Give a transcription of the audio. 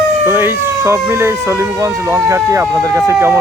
তো এই সব মিলে এই সলিমগঞ্জ লঞ্চ ঘাটটি আপনাদের কাছে কেমন